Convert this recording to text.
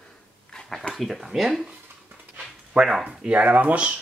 La cajita también. Bueno, y ahora vamos